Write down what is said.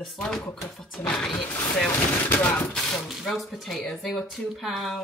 The slow cooker for tonight. So I grabbed some roast potatoes. They were £2.